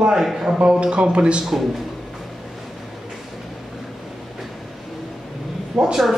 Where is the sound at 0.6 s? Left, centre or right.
Right.